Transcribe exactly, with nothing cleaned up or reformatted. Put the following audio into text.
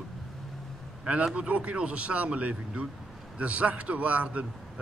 En dat moeten we ook in onze samenleving doen. De zachte waarden.